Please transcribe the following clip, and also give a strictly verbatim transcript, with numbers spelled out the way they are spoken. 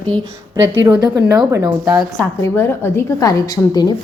प्रतिरोधक न बनवता साखरेवर अधिक कार्यक्षमतेने.